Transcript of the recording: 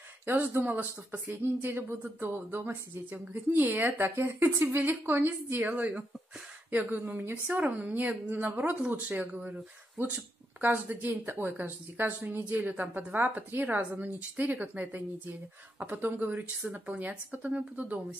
Я уже думала, что в последнюю неделю буду дома сидеть. Он говорит, нет, так я тебе легко не сделаю. Я говорю, ну мне все равно, мне наоборот лучше, я говорю. Лучше каждый день, ой, каждый день, каждую неделю там по два, по три раза, но не четыре, как на этой неделе. А потом, говорю, часы наполняются, потом я буду дома.